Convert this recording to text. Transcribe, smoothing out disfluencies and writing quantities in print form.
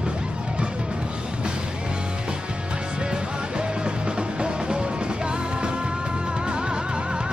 Vai ser valer.